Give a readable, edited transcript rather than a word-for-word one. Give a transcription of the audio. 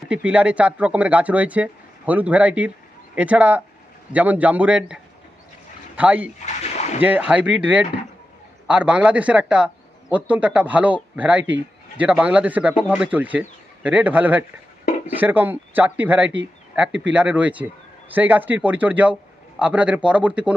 একটি পিলারে 4 রকমের গাছ রয়েছে হলুদ ভ্যারাইটির। এছাড়া যেমন জাম্বু রেড, থাই যে হাইব্রিড রেড, আর বাংলাদেশের একটা অত্যন্ত একটা ভালো ভ্যারাইটি যেটা বাংলাদেশে ব্যাপকভাবে চলছে, রেড ভেলভেট, সেরকম 4টি ভ্যারাইটি একটি পিলারে রয়েছে। সেই গাছটির পরিচর্যাও আপনাদের পরবর্তী কোনো।